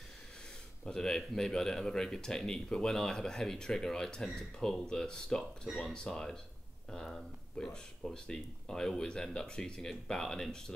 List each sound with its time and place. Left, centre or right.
0.8 s speech: centre